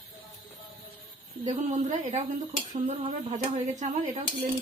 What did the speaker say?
দেখুন বন্ধুরা, এটাও কিন্তু খুব সুন্দরভাবে ভাজা হয়ে গেছে আমার, এটাও তুলে নিচ্ছি।